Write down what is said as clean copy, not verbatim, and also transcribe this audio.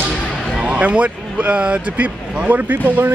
And what are people learning?